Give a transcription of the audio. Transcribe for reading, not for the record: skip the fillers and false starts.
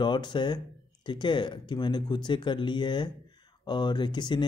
Dots है, ठीक है, कि मैंने खुद से कर ली है और किसी ने।